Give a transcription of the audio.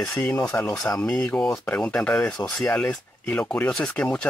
Vecinos, a los amigos, pregunta en redes sociales, y lo curioso es que muchas